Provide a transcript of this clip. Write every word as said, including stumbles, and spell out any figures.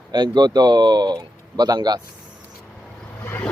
And go to Batangas.